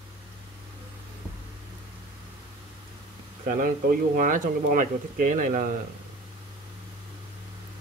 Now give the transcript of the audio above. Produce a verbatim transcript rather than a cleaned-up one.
Khả năng tối ưu hóa trong cái bo mạch của thiết kế này là.